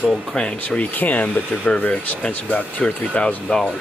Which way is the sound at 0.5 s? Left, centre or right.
Left.